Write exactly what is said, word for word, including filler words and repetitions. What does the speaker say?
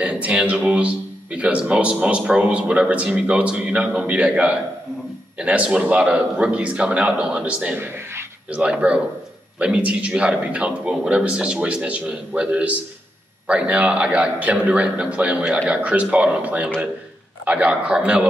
Intangibles, because most, most pros, whatever team you go to, you're not gonna be that guy. Mm-hmm. And that's what a lot of rookies coming out don't understand that. It's like, bro, let me teach you how to be comfortable in whatever situation that you're in, whether it's right now I got Kevin Durant that I'm playing with, I got Chris Paul that I'm playing with, I got Carmelo.